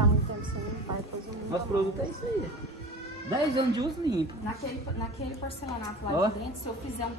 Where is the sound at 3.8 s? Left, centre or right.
Centre.